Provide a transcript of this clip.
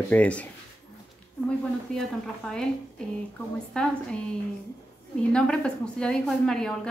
EPS. Muy buenos días, don Rafael. ¿Cómo estás? Mi nombre, pues como usted ya dijo, es María Olga.